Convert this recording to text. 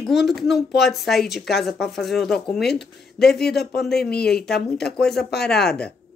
Segundo, que não pode sair de casa para fazer o documento devido à pandemia e tá muita coisa parada.